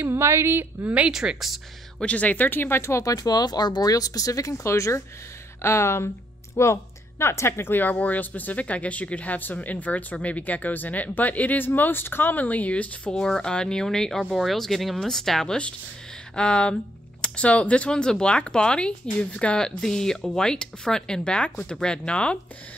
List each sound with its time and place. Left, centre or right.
0.0 s a woman's voice: right
0.8 s speech: right
1.1 s speech: centre
2.0 s speech: left
3.0 s speech: left
13.1 s speech: centre